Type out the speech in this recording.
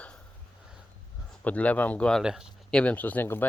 Podlewam go, ale nie wiem, co z niego będzie.